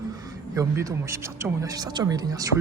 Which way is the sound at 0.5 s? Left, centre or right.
Centre.